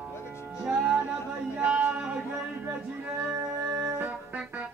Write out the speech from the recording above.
جانا طيار عقيبة.